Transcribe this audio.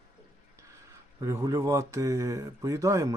Регулювати поїдаємо.